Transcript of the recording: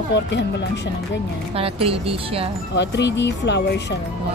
Kortehan mo lang siya ng ganyan. Para 3D siya. O, 3D flower siya.